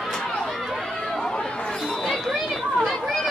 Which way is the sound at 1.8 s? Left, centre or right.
Centre.